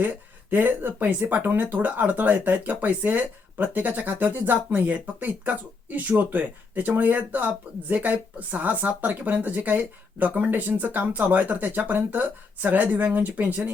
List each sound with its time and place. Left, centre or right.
0.0 s speech: right